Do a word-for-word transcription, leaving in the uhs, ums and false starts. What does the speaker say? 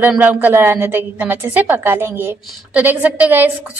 Golden brown colour आने तक एकदम अच्छे से पका लेंगे। तो देख सकते हैं गाइस।